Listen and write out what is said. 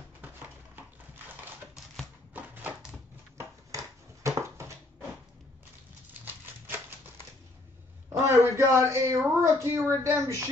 All right, we've got a rookie redemption.